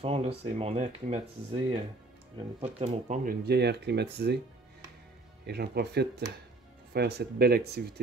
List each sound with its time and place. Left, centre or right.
0.0 s speech: centre
5.5 s speech: right